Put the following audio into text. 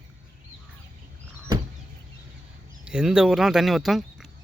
எந்த ஊர்னாலும் தண்ணி ஊற்றும்.